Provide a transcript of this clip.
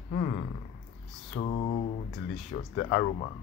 So delicious. The aroma.